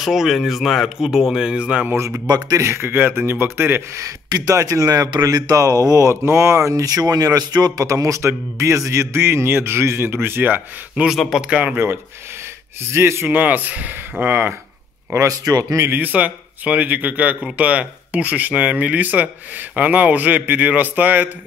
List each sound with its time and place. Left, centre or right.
0.0 s speech: centre
2.5 s a man's voice: right
3.2 s speech: right
3.9 s speech: right
6.0 s a man's voice: right
6.7 s a man's voice: right
11.1 s speech: centre
11.4 s speech: right
12.8 s a man's voice: right
13.3 s speech: right
15.1 s speech: right
16.0 s speech: right